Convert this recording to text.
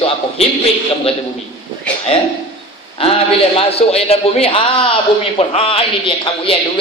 Aku himpit kamu, kata bumi. Ya? Ha, bila masuk air dalam bumi, ha, bumi pun, ha, ini dia kamu ya dulu.